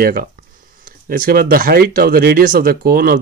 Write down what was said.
का। इसके बाद the height of the radius of the cone of